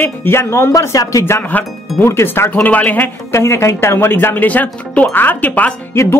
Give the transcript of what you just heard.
या नवंबर से आपके एग्जाम हर बोर्ड के स्टार्ट होने वाले हैं, कहीं ना कहीं टर्म 1 एग्जामिनेशन। तो आपके पास ये दो